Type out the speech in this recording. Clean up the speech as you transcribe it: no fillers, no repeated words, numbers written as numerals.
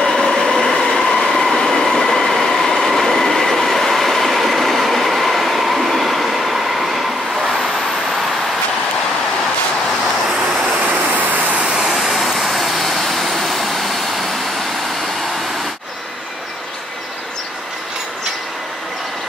(no speech)